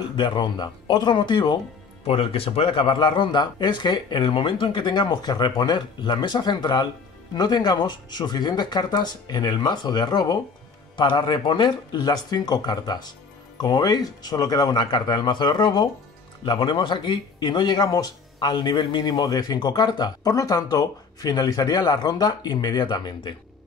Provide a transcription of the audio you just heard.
De ronda. Otro motivo por el que se puede acabar la ronda es que en el momento en que tengamos que reponer la mesa central, no tengamos suficientes cartas en el mazo de robo para reponer las 5 cartas. Como veis, solo queda una carta del mazo de robo, la ponemos aquí y no llegamos al nivel mínimo de 5 cartas. Por lo tanto, finalizaría la ronda inmediatamente.